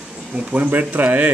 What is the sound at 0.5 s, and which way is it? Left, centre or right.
Speech, right.